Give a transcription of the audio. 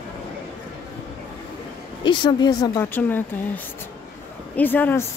I sobie zobaczymy, to jest. I zaraz